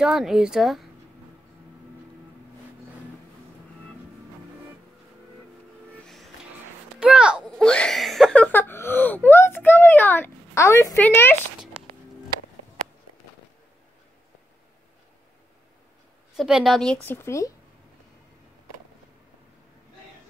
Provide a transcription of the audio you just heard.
Done, User. Bro, what's going on? Are we finished? So Bend.exe free?